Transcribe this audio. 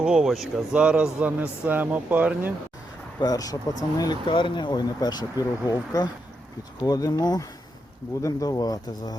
Піроговочка. Зараз занесемо, парні. Перша, пацани, лікарня. Ой, не перша, Піроговка. Підходимо, будемо давати зараз.